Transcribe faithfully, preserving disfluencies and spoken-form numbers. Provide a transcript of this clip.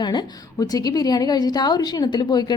ഉച്ചയ്ക്ക് ബിരിയാണി കഴിച്ചിട്ട് ആ ഒരു ക്ഷീണത്തിൽ പോയി.